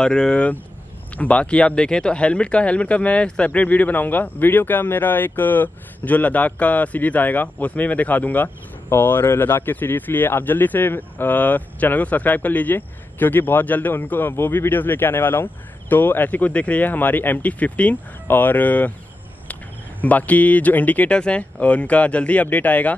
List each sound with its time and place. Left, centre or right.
0.0 s speech: centre
20.0 s speech: left